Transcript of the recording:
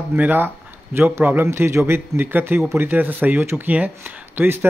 मेरा जो प्रॉब्लम थी, जो भी दिक्कत थी, वो पूरी तरह से सही हो चुकी है। तो इस तरह।